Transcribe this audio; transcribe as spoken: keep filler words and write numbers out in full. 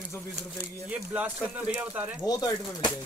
तीन सौ बीस रुपए की है। ये ब्लास्ट के अंदर भैया बता रहे हैं। बहुत आइटमें मिल जाएगी।